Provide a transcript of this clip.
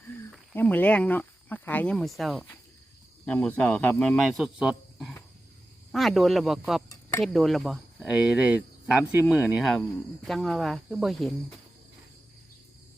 ยามมื้อแลงเนาะมาขายยามมื้อเช้า ยามมื้อเช้าครับใหม่ๆสด มาโดนและบ่กอบเฮ็ดโดนและบ่ ๆไอ้ได้3-4มื้อนี่ครับ จังว่าคือบ่เห็น